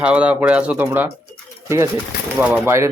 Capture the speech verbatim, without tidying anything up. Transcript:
খাওয়া দাওয়া করে আসো তোমরা, ঠিক আছে? ও বাবা, বাইরে।